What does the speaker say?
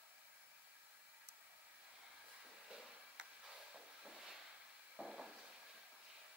(no speech)